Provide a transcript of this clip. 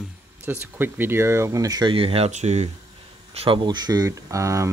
Just a quick video. I'm going to show you how to troubleshoot.